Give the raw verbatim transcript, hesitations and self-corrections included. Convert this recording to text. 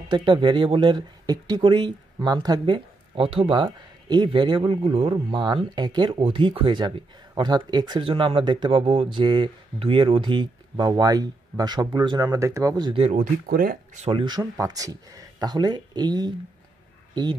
প্রত্যেকটা ভ্যারিয়েবলের একটি করেই মান থাকবে, অথবা এই ভ্যারিয়েবলগুলোর মান একের অধিক হয়ে যাবে। অর্থাৎ এক্সের জন্য আমরা দেখতে পাবো যে দুইয়ের অধিক, বা ওয়াই বা সবগুলোর জন্য আমরা দেখতে পাবো যে দুইয়ের অধিক করে সলিউশন পাচ্ছি। তাহলে এই এই।